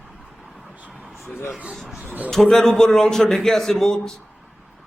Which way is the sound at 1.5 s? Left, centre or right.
Right.